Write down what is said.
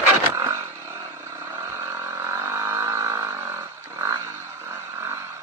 (no speech)